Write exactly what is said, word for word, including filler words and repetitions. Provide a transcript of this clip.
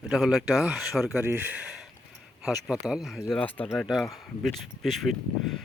এটা হলো একটা সরকারি হাসপাতাল। এই যে রাস্তাটা, এটা বিশ বিশ ফিট।